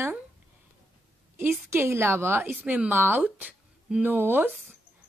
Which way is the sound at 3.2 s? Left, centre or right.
Right.